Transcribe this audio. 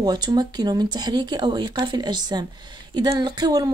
تمكن من تحريك أو إيقاف الأجسام. إذا القوى.